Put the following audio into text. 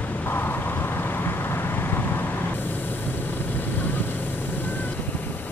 (no speech)